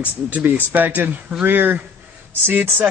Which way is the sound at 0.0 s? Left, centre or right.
Right.